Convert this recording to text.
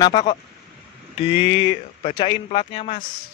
Kenapa kok dibacain platnya, Mas?